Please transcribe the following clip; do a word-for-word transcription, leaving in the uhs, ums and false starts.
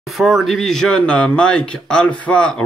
Four Division, Mike Alpha.